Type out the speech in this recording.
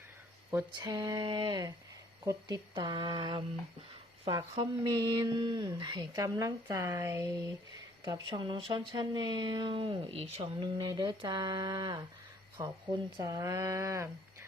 กดแชร์ กดติดตาม ฝากคอมเมนต์ให้กำลังใจ กับช่องน้องชอน Channel อีกช่องหนึ่งในเด้อจ้า ขอบคุณจ้า